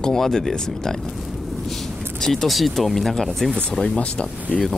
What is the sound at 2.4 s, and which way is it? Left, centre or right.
Speech, centre.